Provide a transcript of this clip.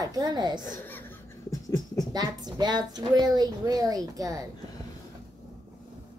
Goodness. That's really, really good.